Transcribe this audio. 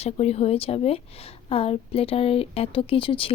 আশা করি হয়ে যাবে। আর প্লেটারে এত কিছু ছিল।